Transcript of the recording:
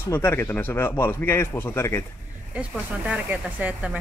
Sulla on tärkeää näissä vaaleissa? Mikä Espoossa on tärkeintä? Espoossa on tärkeää se, että me